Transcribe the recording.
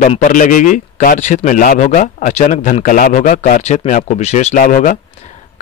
Bumper लगेगी। कार्य क्षेत्र में लाभ होगा, अचानक धन का लाभ होगा। कार्य क्षेत्र में आपको विशेष लाभ होगा।